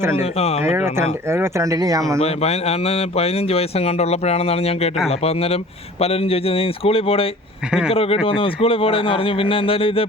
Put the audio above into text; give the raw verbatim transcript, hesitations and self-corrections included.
ആ, എഴുപത്തിരണ്ട് എഴുപത്തിരണ്ടിൽ ഞാൻ വന്നു. പ- പ- അണ്ണന് പതിനഞ്ച് വയസ്സും കണ്ടുള്ളപ്പോഴാണെന്നാണ് ഞാൻ കേട്ടിട്ടുള്ളത്. അപ്പോൾ അന്നേരം പലരും ചോദിച്ചത്, നീ സ്കൂളിൽ പോടേ, നിക്കറൊക്കെ ഇട്ട് വന്നു സ്കൂളിൽ പോടേ എന്ന് പറഞ്ഞു. പിന്നെ എന്തായാലും ഇത്.